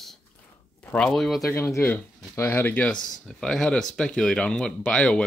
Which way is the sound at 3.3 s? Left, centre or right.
Centre.